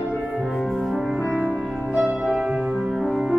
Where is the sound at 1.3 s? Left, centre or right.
Right.